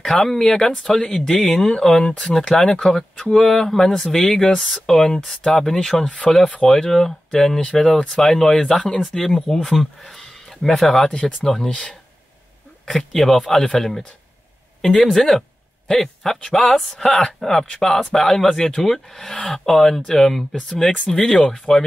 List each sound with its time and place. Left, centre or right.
0.0 s speech: centre
3.0 s speech: centre
6.6 s speech: centre
11.1 s speech: left
11.4 s speech: centre